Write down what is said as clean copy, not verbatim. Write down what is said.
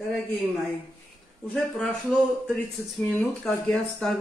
Дорогие мои, уже прошло 30 минут, как я ставила.